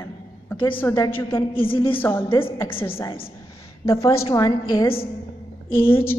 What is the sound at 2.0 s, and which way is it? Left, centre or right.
Speech, centre.